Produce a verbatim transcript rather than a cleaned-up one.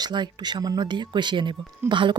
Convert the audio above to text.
মশলা একটু সামান্য দিয়ে কষিয়ে নেব। ভালো।